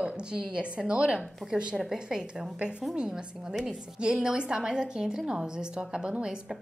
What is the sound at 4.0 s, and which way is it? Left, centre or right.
A woman's voice, centre.